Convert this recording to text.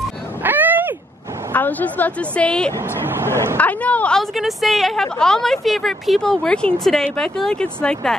All right. I was just about to say, I know, I was going to say I have all my favorite people working today, but I feel like it's like that.